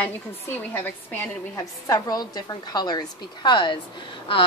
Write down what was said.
And you can see we have expanded. We have several different colors because